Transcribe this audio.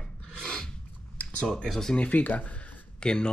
So, eso significa que no.